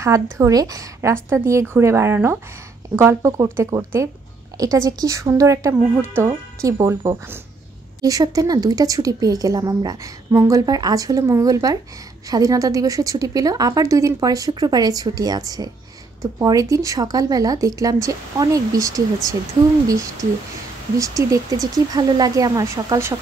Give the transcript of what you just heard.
হাত ধরে রাস্তা দিয়ে ঘুরে বেড়ানো, গল্প করতে করতে, এটা যে কি সুন্দর একটা মুহূর্ত, কি বলবো। এই সপ্তাহে না দুইটা ছুটি পেয়ে গেলাম আমরা। মঙ্গলবার, আজ হলো মঙ্গলবার, স্বাধীনতা দিবসের ছুটি পেল, আবার 2 দিন পরে শুক্রবারের ছুটি আছে। তো পরের দিন সকালবেলা দেখলাম যে অনেক বৃষ্টি হচ্ছে, ধুম বৃষ্টি। বৃষ্টি দেখতে যে কি ভালো লাগে আমার। সকাল সকাল।